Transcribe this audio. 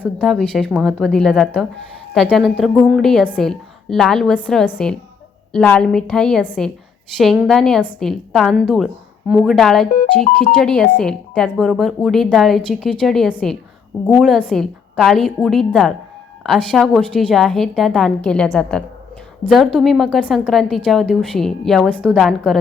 सुद्धा विशेष महत्त्व दिलं जातं. त्याच्यानंतर घोंगडी असेल, लाल वस्त्र असेल, लाल मिठाई असेल, शेंगदाणे असतील, तांदूळ, मूगडाळाची खिचडी असेल, त्याचबरोबर उडीद डाळीची खिचडी असेल, गूळ असेल, काळी उडीद डाळ अशा गोष्टी ज्या आहेत त्या दान केल्या जातात. जर तुम्ही मकर संक्रांतीच्या दिवशी या वस्तू दान करत